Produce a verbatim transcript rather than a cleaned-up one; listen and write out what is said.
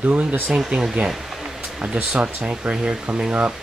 Doing the same thing again. I just saw a tank right here coming up.